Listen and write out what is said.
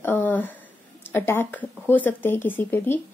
Attack हो सकते हैं किसी पे भी।